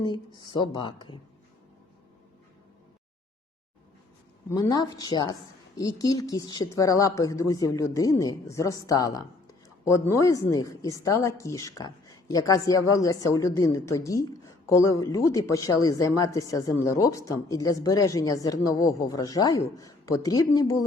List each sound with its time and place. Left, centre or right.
0.3 s a woman's voice: centre
4.4 s a woman's voice: centre